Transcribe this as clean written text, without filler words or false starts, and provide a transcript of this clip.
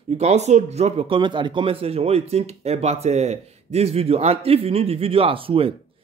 You can also drop your comment at the comment section what you think about this video, and if you need the video as well.